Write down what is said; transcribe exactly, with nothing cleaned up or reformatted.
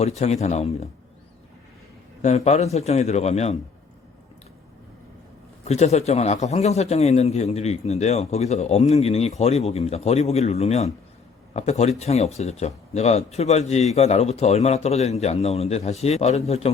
거리창이 다 나옵니다. 그 다음에 빠른 설정에 들어가면 글자 설정은 아까 환경 설정에 있는 기능들이 있는데요. 거기서 없는 기능이 거리 보기입니다. 거리 보기를 누르면 앞에 거리창이 없어졌죠. 내가 출발지가 나로부터 얼마나 떨어져 있는지 안 나오는데 다시 빠른 설정.